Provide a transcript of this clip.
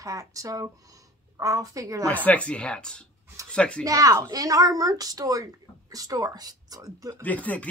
Hat, so I'll figure that out. My sexy hats. Sexy hats. Now, in our merch store.